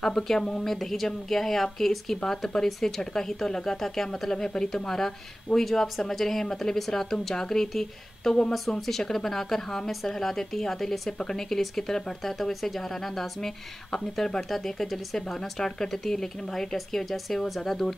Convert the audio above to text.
अब क्या मुंह में दही जम गया है आपके? इसकी बात पर इसे झटका ही तो लगा था। क्या मतलब है परी तुम्हारा? वही जो आप समझ रहे हैं, मतलब इस रात तुम जाग रही थी। तो वो मासूम सी शक्ल बनाकर हाँ में सर हिला देती है। आदिल इसे पकड़ने के लिए इसकी तरफ बढ़ता है तो वो इसे जहराना अंदाज में अपनी तरफ बढ़ता देखकर जल्दी से भागना स्टार्ट कर देती है, लेकिन भारी ड्रेस की वजह से वो ज़्यादा दूर।